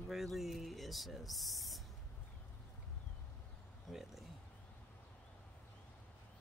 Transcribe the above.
Really, it's just really.